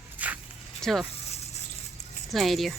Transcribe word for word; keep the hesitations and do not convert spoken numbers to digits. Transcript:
જો જો અહીં રહ્યો.